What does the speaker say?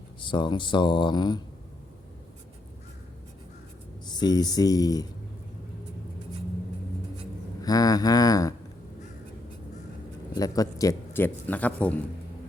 22 44 55 และก็ 77 นะครับผม